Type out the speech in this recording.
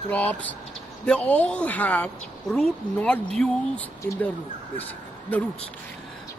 Crops, they all have root nodules in the root, basically, the roots.